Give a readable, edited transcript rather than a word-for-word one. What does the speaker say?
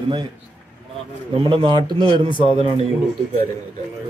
നമ്മുടെ നാട്ടിൽ നിന്ന് വരുന്ന സാധനമാണ് ഈ ഊത്തും കാര്യങ്ങളൊക്കെ.